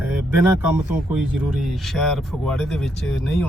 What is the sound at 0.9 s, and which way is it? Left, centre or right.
Speech, centre.